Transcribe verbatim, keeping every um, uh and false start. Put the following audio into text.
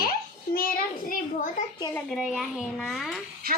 मेरा ट्री बहुत अच्छा लग रहा है ना?